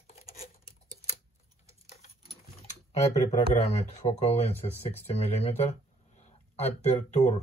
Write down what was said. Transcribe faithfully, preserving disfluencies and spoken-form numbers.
I pre-programmed focal length is sixty millimeter, aperture.